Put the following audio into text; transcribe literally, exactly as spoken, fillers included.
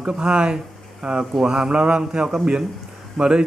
Cấp hai à, của hàm Lagrange theo các biến. Mà đây.